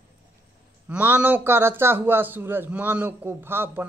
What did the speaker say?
मानव का रचा हुआ सूरज मानव को भाप बना।